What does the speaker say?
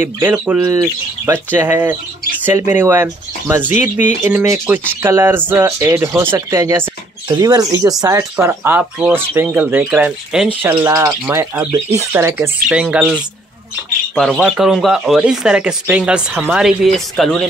बिल्कुल बच्चे है, सेल भी नहीं हुआ है। मज़ीद भी इनमें कुछ कलर्स ऐड हो सकते हैं। जैसे तो व्यूअर्स, ये जो साइड पर आप वो स्पेंगल देख रहे हैं, इंशाल्लाह मैं अब इस तरह के स्पेंगल्स पर वर्क करूँगा और इस तरह के स्पेंगल्स हमारी भी इस कॉलोनी।